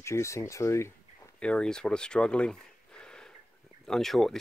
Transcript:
Juicing to areas what are struggling. Unsure what this